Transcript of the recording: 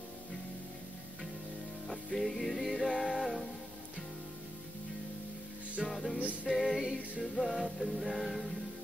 I figured it out. Saw the mistakes of up and down.